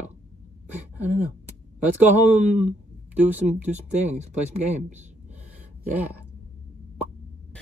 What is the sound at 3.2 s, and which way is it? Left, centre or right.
Speech, centre.